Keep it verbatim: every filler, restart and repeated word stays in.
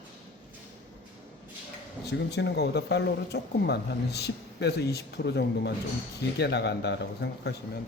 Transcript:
지금 치는 것보다 팔로우를 조금만 한 십에서 이십 퍼센트 정도만 좀 길게 나간다라고 생각하시면.